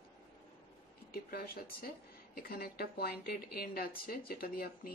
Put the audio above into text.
একটি ব্রাশ আছে, এখানে একটা পয়েন্টেড এন্ড আছে যেটা দিয়ে আপনি।